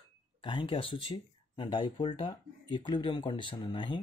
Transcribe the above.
କାହିଁକି ଆସୁଛି ନା ଡାଇପୋଲଟା ଇକ୍ୱିଲିବ୍ରିୟମ୍ କଣ୍ଡିସନରେ ନାହିଁ।